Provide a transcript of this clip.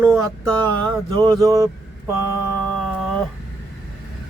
आत्ता जवळजवळ.